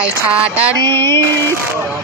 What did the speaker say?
Chatan.